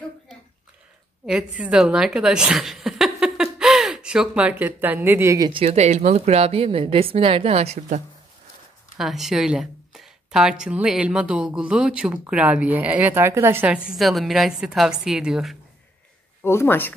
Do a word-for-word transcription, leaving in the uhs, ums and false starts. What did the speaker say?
Evet, siz de alın arkadaşlar. Şok Market'ten ne diye geçiyordu? Elmalı kurabiye mi? Resmi nerede? Ha, şurada. Ha şöyle. Tarçınlı elma dolgulu çubuk kurabiye. Evet arkadaşlar, siz de alın. Miray size tavsiye ediyor. Oldu mu aşkım?